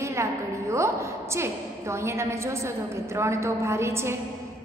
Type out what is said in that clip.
લાકડીઓ છે. તો અહીંયા તમે જોશો તો કે ત્રણ તો ભારી છે.